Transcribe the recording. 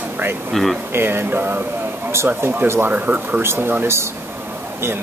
Right? Mm-hmm. And so I think there's a lot of hurt personally on his end.